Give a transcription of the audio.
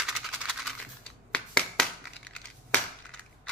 (no speech)